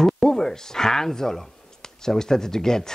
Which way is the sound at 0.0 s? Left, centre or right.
Centre.